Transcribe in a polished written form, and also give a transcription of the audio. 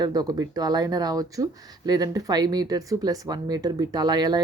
ఒక బిట్టు అలా అయినా రావచ్చు, లేదంటే 5 meters plus 1 meter bit అలా ఎలా.